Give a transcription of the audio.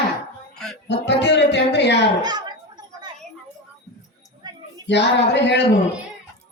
ಮತ್ ಪತಿವ್ರತೆ ಅಂದ್ರೆ ಯಾರು? ಯಾರಾದ್ರೂ ಹೇಳ್ಬಹುದು.